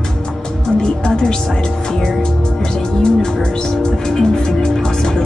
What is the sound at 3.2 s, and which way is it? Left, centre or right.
Music, centre.